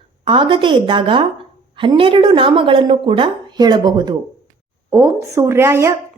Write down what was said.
ಆಗದೇ ಇದ್ದಾಗ 12 ನಾಮಗಳನ್ನು ಕೂಡ ಹೇಳಬಹುದು. ಓಂ ಸೂರ್ಯಾಯ.